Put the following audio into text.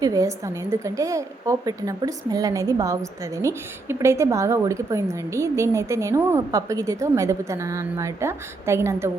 వేస్తాను, ఎందుకంటే పోపు పెట్టినప్పుడు స్మెల్ అనేది బాగా వస్తుందని. ఇప్పుడైతే బాగా ఉడికిపోయిందండి. దీన్ని అయితే నేను పప్పు గిద్దెతో మెదుపుతున్నాను అనమాట. తగినంత.